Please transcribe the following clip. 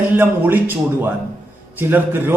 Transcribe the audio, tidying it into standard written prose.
എല്ലാം ഒളിച്ചോടുവാൻ, ചിലർക്ക്.